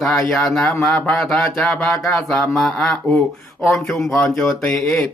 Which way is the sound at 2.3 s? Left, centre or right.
Centre.